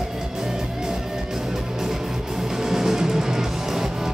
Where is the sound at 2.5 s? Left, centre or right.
Centre.